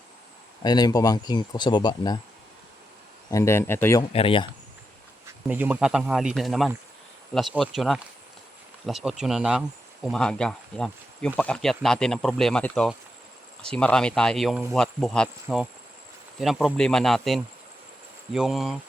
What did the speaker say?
Ayun na yung pamangking ko sa baba na. And then, ito yung area. Medyo magtatanghali na naman. Alas 8 na. Alas 8 na ng umaga. Yan. Yung pag-akyat natin ang problema ito. Kasi marami tayo yung buhat-buhat, no? Yun ang problema natin. Yung